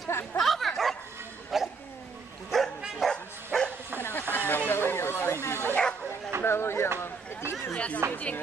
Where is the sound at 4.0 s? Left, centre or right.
Left.